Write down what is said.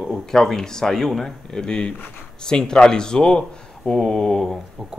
O Kelvin saiu, né? Ele centralizou o